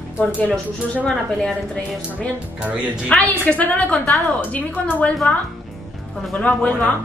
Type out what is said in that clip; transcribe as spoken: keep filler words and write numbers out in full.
Porque los Usos se van a pelear entre ellos también. Claro, y el Jimmy. Ay, es que esto no lo he contado. Jimmy cuando vuelva, cuando vuelva, vuelva. Bueno.